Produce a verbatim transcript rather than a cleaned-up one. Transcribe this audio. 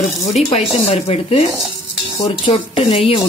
ஒரு பொடி பைத்தம் பருப்பு எடுத்து ஒரு சொட்டு நெய்யை.